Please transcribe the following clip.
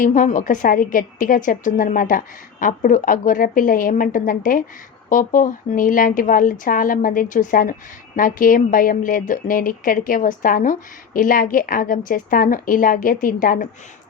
సింహం ఒకసారి గట్టిగా చెప్తుందనమాట. అప్పుడు ఆ గొర్రెపిల్ల ఏమంటుందంటే, పోపో, నీలాంటి వాళ్ళు చాలా మందిని చూశాను, నాకేం భయం లేదు, నేను ఇక్కడికే వస్తాను, ఇలాగే ఆగం చేస్తాను, ఇలాగే తింటాను.